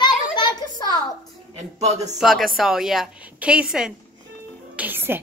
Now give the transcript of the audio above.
Bug-a-salt. And Bug-a-salt. Bug-a-salt, yeah. Kason. Kason.